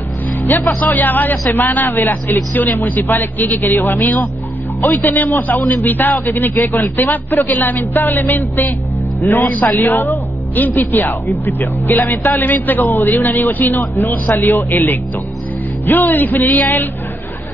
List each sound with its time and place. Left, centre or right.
0.4 s speech: left
7.8 s music: left
10.5 s speech: left
14.3 s music: left
14.7 s speech: left